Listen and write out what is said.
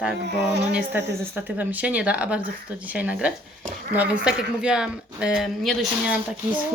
Tak, bo no niestety ze statywem się nie da, a bardzo chcę to dzisiaj nagrać. No więc tak jak mówiłam, nie dość, że miałam taki swój